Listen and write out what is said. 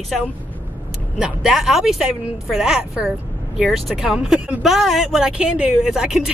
So no, that I'll be saving for that for years to come. But what I can do is I can